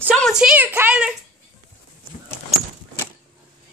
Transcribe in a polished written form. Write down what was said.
Someone's here, Kyler.